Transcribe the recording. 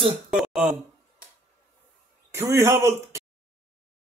Can we have a...